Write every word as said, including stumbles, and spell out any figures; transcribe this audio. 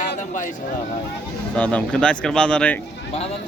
দাম বাইশ হাজার ভাই। দাম কিন্তু আজকের বাজারে। বাজার।